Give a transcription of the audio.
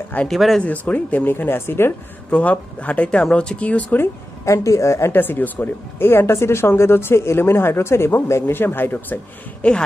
Antivirus use করি, তেমনি এখানে অ্যাসিডের প্রভাব হাঁটাইতে আমরা হচ্ছে কি ইউজ করি, অ্যান্টাসিড ইউজ করি। এই অ্যান্টাসিডের সঙ্গে হচ্ছে অ্যালুমিনিয়াম হাইড্রোক্সাইড এবং ম্যাগনেসিয়াম হাইড্রোক্সাইড। এই